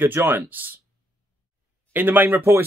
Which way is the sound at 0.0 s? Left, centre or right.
Right.